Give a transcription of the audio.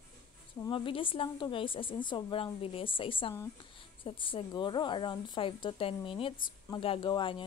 So, mabilis lang to guys, as in sobrang bilis. Sa isang set siguro, around 5 to 10 minutes, magagawa nyo.